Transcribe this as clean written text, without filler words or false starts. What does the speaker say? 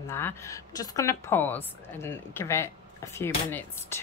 There. I'm just going to pause and give it a few minutes.